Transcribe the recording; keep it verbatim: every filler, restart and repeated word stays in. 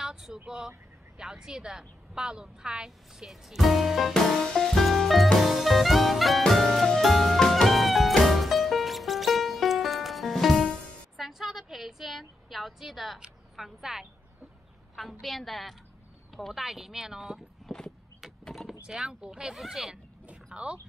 要出国要记得把轮胎卸起。剩下的配件要记得放在旁边的口袋里面哦，这样不会不见。好。